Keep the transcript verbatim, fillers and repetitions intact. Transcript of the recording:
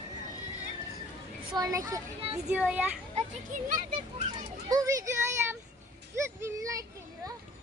Sonraki videoya, ötekiler de bu videoya yüz bin like geliyor.